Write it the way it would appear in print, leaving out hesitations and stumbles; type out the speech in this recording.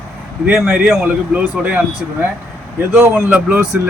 இதே மாதிரி உங்களுக்கு ப்ளவுஸோடய அனுப்பிச்சிடுவேன். ஏதோ ஒன்றில் ப்ளவுஸ் இல்லை.